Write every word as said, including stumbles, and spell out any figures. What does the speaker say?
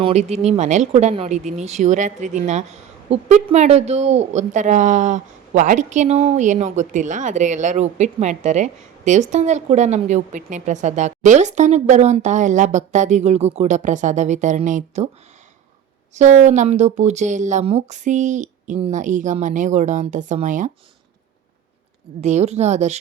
ನೋಡಿದ್ದೀನಿ, ಮನೇಲಿ ಕೂಡ ನೋಡಿದ್ದೀನಿ. ಶಿವರಾತ್ರಿ ದಿನ ಉಪ್ಪಿಟ್ಟು ಮಾಡೋದು ಒಂಥರ ವಾಡಿಕೆನೋ ಏನೋ ಗೊತ್ತಿಲ್ಲ, ಆದರೆ ಎಲ್ಲರೂ ಉಪ್ಪಿಟ್ಟು ಮಾಡ್ತಾರೆ. ದೇವಸ್ಥಾನದಲ್ಲಿ ಕೂಡ ನಮಗೆ ಉಪ್ಪಿಟ್ಟನೆ ಪ್ರಸಾದ. ದೇವಸ್ಥಾನಕ್ಕೆ ಬರುವಂತಹ ಎಲ್ಲ ಭಕ್ತಾದಿಗಳಿಗೂ ಕೂಡ ಪ್ರಸಾದ ವಿತರಣೆ ಇತ್ತು. ಸೊ ನಮ್ಮದು ಪೂಜೆ ಎಲ್ಲ ಮುಗಿಸಿ ಇನ್ನು ಈಗ ಮನೆಗೆ ಹೊರಡೋವಂಥ ಸಮಯ. ದೇವ್ರ ದರ್ಶನ.